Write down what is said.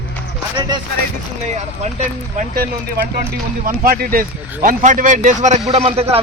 100 days varieties ఉన్నాయి. 110, 110 ఉంది, 120 ఉంది, 140 డేస్, 145 డేస్ వరకు కూడా మన దగ్గర.